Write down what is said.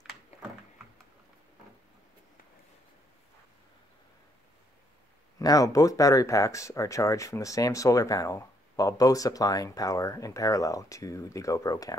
Now both battery packs are charged from the same solar panel while both supplying power in parallel to the GoPro camera.